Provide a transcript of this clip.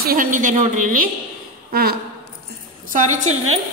ಹಣ್ಣಿದೆ ನೋಡ್ರಿ ಇಲ್ಲಿ. Sorry children.